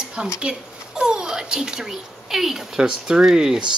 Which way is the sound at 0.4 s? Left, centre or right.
Centre.